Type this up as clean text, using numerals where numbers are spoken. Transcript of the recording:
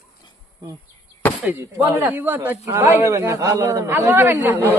এই যে। বল এটা। ভাই, আর লড়াবেন না।